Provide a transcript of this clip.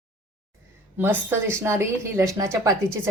मस्त दिसणारी ही लसणाच्या पातीची.